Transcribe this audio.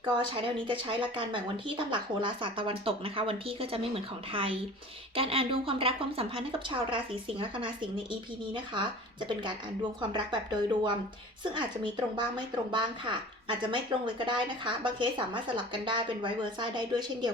ก็ channel นี้จะใช้หลักการแบ่งวันที่ตามหลักโหราศาสตร์ตะวันตกนะคะ วันที่ก็จะไม่เหมือนของไทย การอ่านดวงความรักความสัมพันธ์ให้กับชาวราศีสิงห์และลัคนาสิงห์ใน EP นี้นะคะ จะเป็นการอ่านดวงความรักแบบโดยรวม ซึ่งอาจจะมีตรงบ้างไม่ตรงบ้างค่ะ อาจจะไม่ตรงเลยก็ได้นะคะ บางเคสสามารถสลับกันได้เป็น vice versa ได้ด้วยเช่นเดียว